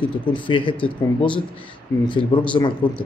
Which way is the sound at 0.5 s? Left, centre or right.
Left.